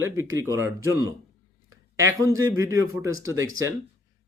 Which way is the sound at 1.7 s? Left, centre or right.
Centre.